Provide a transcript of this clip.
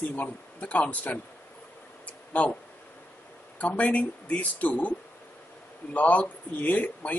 C1, the constant. Now combining these two, log A